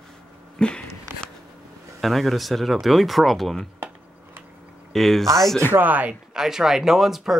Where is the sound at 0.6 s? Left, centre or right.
Centre.